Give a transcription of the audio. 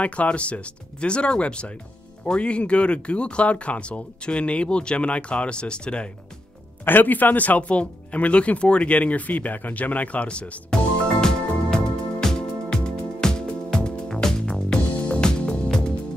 Cloud Assist, visit our website, or you can go to Google Cloud Console to enable Gemini Cloud Assist today. I hope you found this helpful, and we're looking forward to getting your feedback on Gemini Cloud Assist.